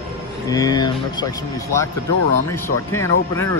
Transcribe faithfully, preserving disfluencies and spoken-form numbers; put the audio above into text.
And looks like somebody's locked the door on me, so I can't open it.